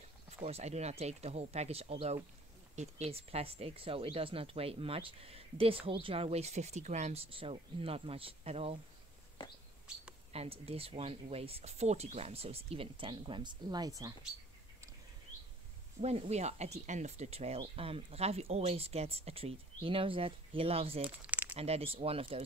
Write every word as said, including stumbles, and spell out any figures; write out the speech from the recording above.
Of course, I do not take the whole package, although it is plastic, so it does not weigh much. This whole jar weighs fifty grams, so not much at all. And this one weighs forty grams, so it's even ten grams lighter. When we are at the end of the trail, um, Ravi always gets a treat. He knows that, he loves it, and that is one of those.